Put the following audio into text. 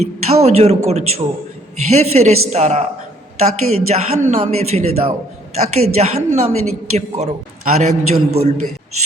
মিথ্যা ওজর করছো। হে ফেরেশতারা, তাকে জাহান্নামে ফেলে দাও, তাকে জাহান্নামে নিক্ষেপ করো। আর একজন বলবে,